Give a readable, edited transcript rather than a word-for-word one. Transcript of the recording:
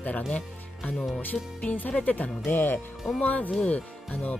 たらね、出品されてたので、思わず、